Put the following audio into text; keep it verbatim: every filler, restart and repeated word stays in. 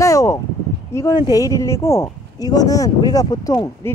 달라요. 이거는 daylily고 이거는 우리가 보통.